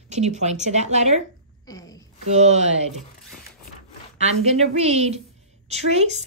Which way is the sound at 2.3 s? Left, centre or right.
Right.